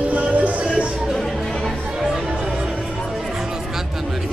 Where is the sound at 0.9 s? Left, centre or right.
Centre.